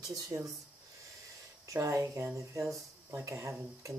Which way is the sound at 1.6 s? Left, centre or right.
Right.